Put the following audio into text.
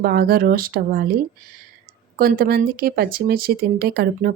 బాగా రోస్ట్ అవ్వాలి. కొంతమందికి పచ్చిమిర్చి తింటే కడుపు నొప్పి.